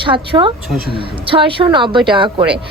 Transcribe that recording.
690 টাকা করে।